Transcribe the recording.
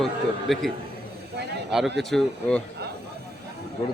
70। দেখি আরো কিছু গরু।